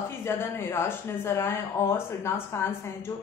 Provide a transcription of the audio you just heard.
काफी ज्यादा निराश नजर आए और सिडनाज फैंस हैं जो।